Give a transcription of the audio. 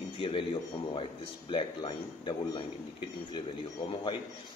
Inferior value of omohyoid. This black line, double line indicate inferior value of omohyoid.